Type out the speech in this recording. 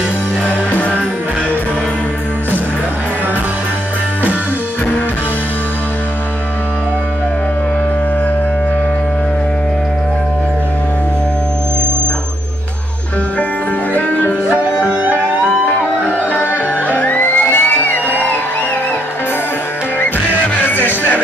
Érzés nem.